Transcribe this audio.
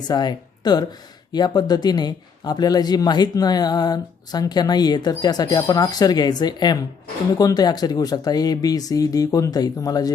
आहे. तर या पद्धतीने आपल्याला जी माहीत नाही संख्या नाही आहे, तर त्यासाठी आपण अक्षर घ्यायचं आहे एम. तुम्ही कोणतंही अक्षर घेऊ शकता, A, B, C, D, कोणतंही तुम्हाला जे.